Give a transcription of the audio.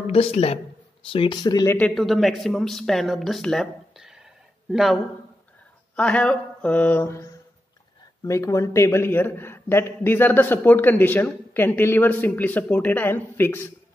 The slab. So it's related to the maximum span of the slab. Now I have make one table here that these are the support condition: cantilever, simply supported and fixed.